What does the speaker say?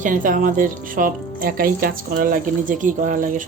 এখানে তো আমাদের সব একাই কাজ করা লাগে, নিজেকেই করা লাগে।